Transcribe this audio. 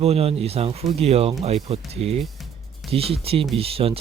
15년 이상 후기형 i40 DCT 미션.